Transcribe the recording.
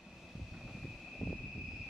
(no speech)